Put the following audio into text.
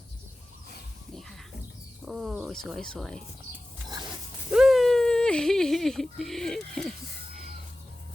นี่ค่ะ โอ้ยสวยสวย อุ้ย